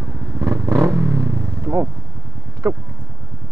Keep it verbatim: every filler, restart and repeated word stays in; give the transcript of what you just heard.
Come on. Let's go.